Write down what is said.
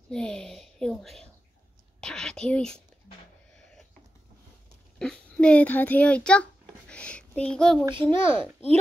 네, 이거 보세요. 다 되어 있습니다. 네, 다 되어 있죠? 네, 이걸 보시면.